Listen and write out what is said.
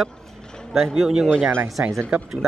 Đây, ví dụ như ngôi nhà này sảnh sân cấp chúng ta.